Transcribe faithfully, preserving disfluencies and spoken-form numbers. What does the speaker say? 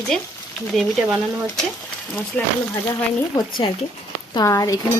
যে গ্রেভিটা বানানো হচ্ছে, মশলা এখনো ভাজা হয়নি, হচ্ছে আর কি। তো আর এখানে।